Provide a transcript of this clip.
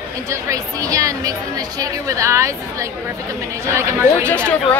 And just raicilla and mix in the shaker with ice is like perfect combination, like a margarita. Or just over